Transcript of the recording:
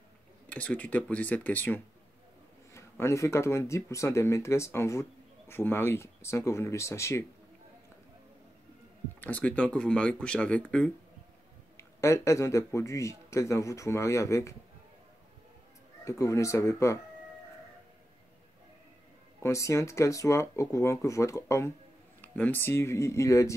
Est-ce que tu t'es posé cette question? En effet, 90% des maîtresses envoûtent vos maris sans que vous ne le sachiez. Parce que tant que vos maris couchent avec eux, elles ont des produits qu'elles envoûtent vos maris avec et que vous ne savez pas. Consciente qu'elles soient au courant que votre homme, même si il leur dit